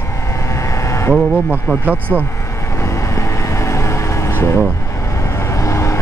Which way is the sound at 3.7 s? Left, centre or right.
Left.